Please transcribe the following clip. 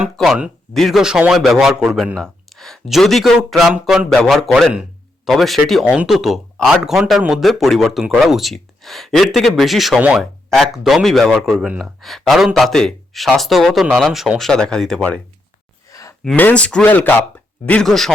Tampon দীর্ঘ সময় ব্যবহার করবেন না। যদি কেউ ট্যাম্পন ব্যবহার করেন তবে সেটি অন্তত 8 ঘন্টার মধ্যে পরিবর্তন করা উচিত। এর থেকে বেশি সময় একদমই ব্যবহার করবেন না, কারণ তাতে স্বাস্থ্যগত নানান সমস্যা দেখা দিতে পারে। মেনস্ট্রুয়াল কাপ দীর্ঘ